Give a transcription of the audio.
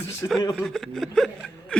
Düşünüyorum.